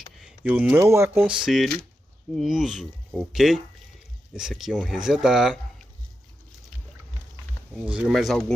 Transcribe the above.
Eu não aconselho o uso, ok? Esse aqui é um resedá. Vamos ver mais algum.